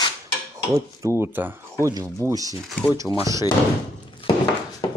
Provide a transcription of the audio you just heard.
Хоч тут, хоч в бусі, хоч в машині.